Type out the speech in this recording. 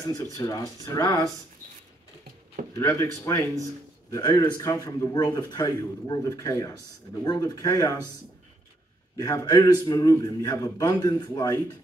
Essence of Tzaras. Tzaras, the Rebbe explains, the Eiros come from the world of Tohu, the world of chaos. In the world of chaos, you have Eiros Merubim, you have abundant light.